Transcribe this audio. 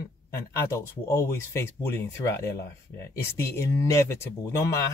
And adults will always face bullying throughout their life. Yeah, it's the inevitable. No matter